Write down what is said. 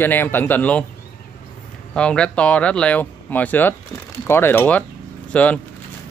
Cho anh em tận tình luôn. Không, red to, red leo, MCS có đầy đủ hết. Sơn.